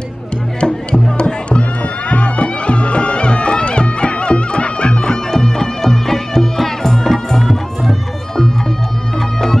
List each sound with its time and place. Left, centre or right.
0.6 s music: left; by 7.9 s centre